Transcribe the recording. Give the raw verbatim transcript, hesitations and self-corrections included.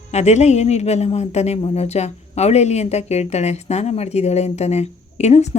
ಅದೆಲ್ಲ ಏನು ಇಲ್ವಲ್ಲಮ್ಮ ಅಂತಾನೆ ಮನೋಜ. ಅವಳೆಲ್ಲಿ ಅಂತ ಕೇಳ್ತಾಳೆ. ಸ್ನಾನ ಮಾಡ್ತಿದ್ದಾಳೆ ಅಂತಾನೆ. ಏನೋ.